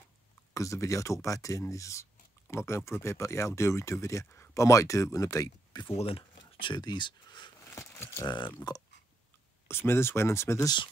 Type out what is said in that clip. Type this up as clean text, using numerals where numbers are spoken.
because the video I talked about in is not going for a bit, but yeah, I'll do a room tour video. But I might do an update before then. Show these. Got Smithers, Wayland Smithers.